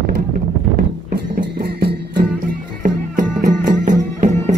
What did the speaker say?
(no speech)